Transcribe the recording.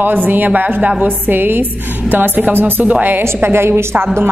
Rosinha vai ajudar vocês. Então nós ficamos no sudoeste, pega aí o estado do